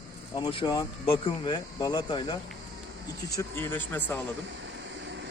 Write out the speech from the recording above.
Ama şu an bakım ve balatayla iki çıt iyileşme sağladım.